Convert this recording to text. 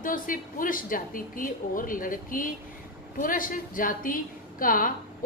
से पुरुष जाति की और लड़की पुरुष जाति का।